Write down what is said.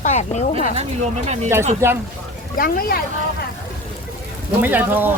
8 นิ้วค่ะ มีรวมไหมแม่มี ใหญ่สุดยัง ยังไม่ใหญ่พอค่ะ ยังไม่ใหญ่พอ